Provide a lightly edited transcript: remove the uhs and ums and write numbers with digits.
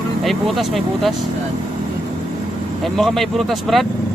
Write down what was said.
May butas, may butas. Ay, mukhang may butas, Brad.